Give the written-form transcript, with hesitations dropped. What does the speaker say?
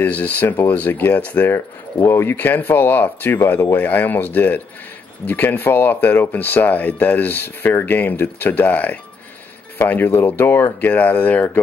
Is as simple as it gets there. Well, you can fall off too, by the way. I almost did. You can fall off that open side. That is fair game to die. Find your little door, get out of there, go.